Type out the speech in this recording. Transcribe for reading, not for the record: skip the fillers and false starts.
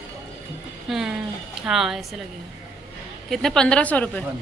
हाँ ऐसे लगेगा। कितने? 1500 रुपये।